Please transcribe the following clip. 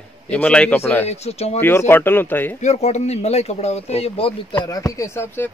ये मलाई कपड़ा है, 144 प्योर कॉटन होता है ये? प्योर कॉटन नहीं, मलाई कपड़ा होता है। ये बहुत बिकता है राखी के हिसाब से।